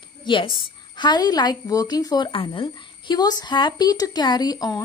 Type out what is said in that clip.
Yes, Hari liked working for Anil. He was happy to carry on.